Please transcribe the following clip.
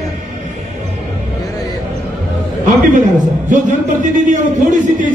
आप भी बता रहे सर, जो जनप्रतिनिधि है वो थोड़ी सी तेजी।